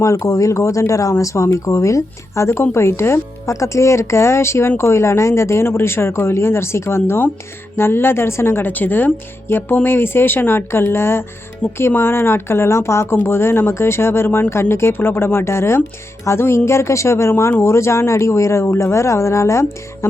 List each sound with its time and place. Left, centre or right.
0.0 s a woman's voice: left